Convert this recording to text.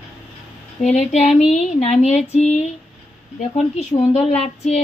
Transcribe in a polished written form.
প্লেটে আমি নামিয়েছি, দেখুন কি সুন্দর লাগছে।